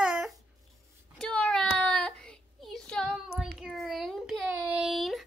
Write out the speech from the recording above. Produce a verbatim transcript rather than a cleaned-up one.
Dora, you sound like you're in pain.